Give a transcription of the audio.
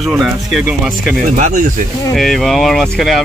না আজকে একদম মাঝখানে। এই বাবা আমার মাঝখানে।